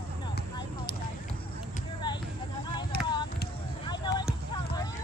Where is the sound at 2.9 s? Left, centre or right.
Left.